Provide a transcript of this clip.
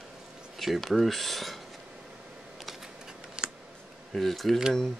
Jay Bruce. Here's Guzman.